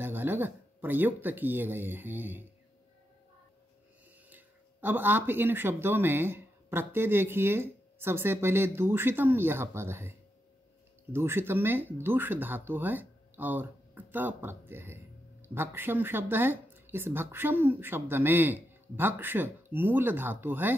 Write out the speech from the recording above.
अलग अलग प्रयुक्त किए गए हैं। अब आप इन शब्दों में प्रत्यय देखिए। सबसे पहले दूषितम यह पद है। दूषितम में दूष धातु है और क्त प्रत्यय है। भक्ष्यम शब्द है, इस भक्ष्यम शब्द में भक्ष मूल धातु है।